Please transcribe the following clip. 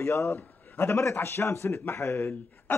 فياض، هذا مرت على الشام سنة محل.